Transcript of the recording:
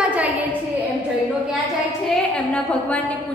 જઈએ છીએ, એમ જૈનો ક્યાં જાય છે? એમના ભગવાનની.